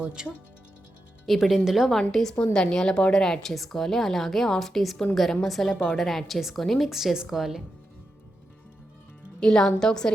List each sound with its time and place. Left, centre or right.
0.0 s speech: centre
1.3 s a woman's voice: centre
1.9 s a woman's voice: centre
9.4 s speech: centre